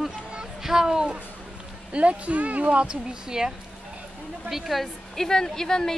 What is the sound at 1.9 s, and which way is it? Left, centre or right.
Speech, right.